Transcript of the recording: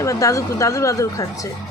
এবার দাদুর আদর খাচ্ছে।